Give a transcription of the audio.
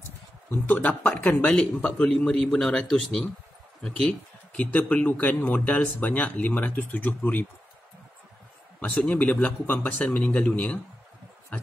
Untuk dapatkan balik 45,600 ni, okey, kita perlukan modal sebanyak 570,000. Maksudnya bila berlaku pampasan meninggal dunia.